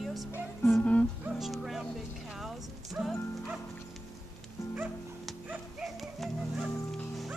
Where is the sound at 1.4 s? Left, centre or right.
Centre.